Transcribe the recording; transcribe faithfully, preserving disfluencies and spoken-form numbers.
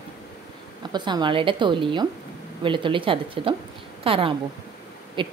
അപ്പോൾ സവാളയുടെ തൊലിയും വെളുത്തുള്ളി ചതച്ചതും കറാമ്പും.